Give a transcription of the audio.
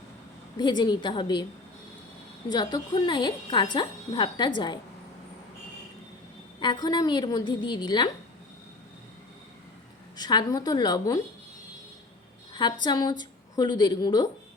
ভেজে নিতে হবে, যতক্ষণ না এর কাঁচা ভাবটা যায়। এখন আমি এর মধ্যে দিয়ে দিলাম স্বাদ মতো লবণ, হাফ চামচ হলুদের গুঁড়ো।